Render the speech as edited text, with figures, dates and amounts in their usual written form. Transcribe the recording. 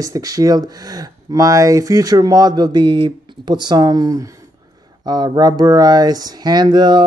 Shield. My future mod will be put some rubberized handle.